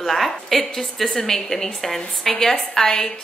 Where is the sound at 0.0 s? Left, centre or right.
Centre.